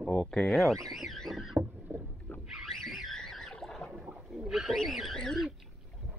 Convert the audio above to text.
Okay ngayon.